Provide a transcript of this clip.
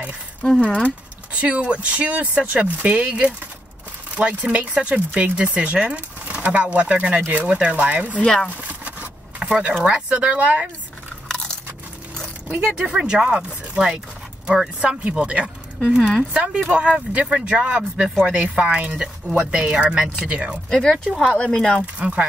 To choose such a big, like to make such a big decision about what they're going to do with their lives. Yeah. For the rest of their lives. We get different jobs, like, or some people do. Some people have different jobs before they find what they are meant to do. If you're too hot, let me know. Okay.